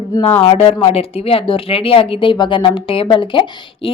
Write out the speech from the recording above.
Order ಮಾಡಿರ್ತೀವಿ, ಅದು ready ಆಗಿದೆ ಇವಾಗ ನಮ್ಮ ಟೇಬಲ್ಗೆ.